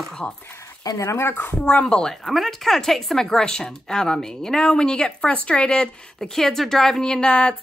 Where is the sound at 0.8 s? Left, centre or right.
Left.